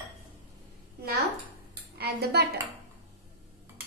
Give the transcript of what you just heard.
Now add the butter.